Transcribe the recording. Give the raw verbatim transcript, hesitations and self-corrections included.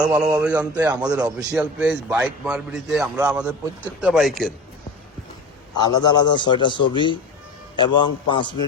ভালোভাবে জানতে আমাদের official page bike মার্বিডিতে আমরা আমাদের প্রত্যেকটা বাইকের আলাদা আলাদা ছয়টা ছবি এবং পাঁচ মিনিট।